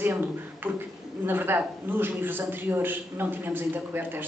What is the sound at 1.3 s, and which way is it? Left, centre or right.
A woman's voice, right.